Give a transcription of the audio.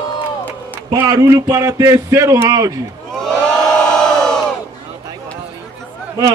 Barulho para terceiro round.